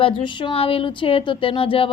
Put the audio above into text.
બાજુ શું આવેલું છે? તો તેનો જવાબ.